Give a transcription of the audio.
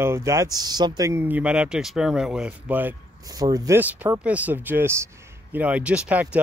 That's something you might have to experiment with. But for this purpose of just, you know, I just packed up.